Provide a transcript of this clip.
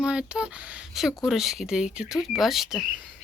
Та ще курочки деякі тут, бачите.